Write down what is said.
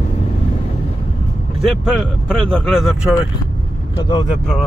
Gde pre da gleda čovek kad ovde prolazi?